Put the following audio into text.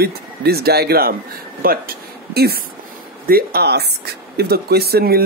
With this diagram. But if they ask, if the question will